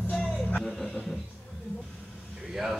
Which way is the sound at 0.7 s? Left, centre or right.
Centre.